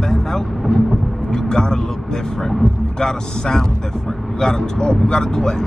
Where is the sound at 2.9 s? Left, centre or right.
Centre.